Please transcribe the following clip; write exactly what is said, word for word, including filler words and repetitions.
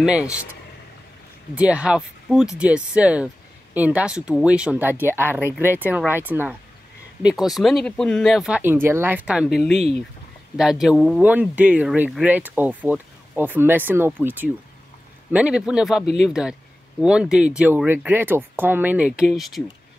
Messed. They have put themselves in that situation that they are regretting right now. Because many people never in their lifetime believe that they will one day regret of what? Of messing up with you. Many people never believe that one day they will regret of coming against you.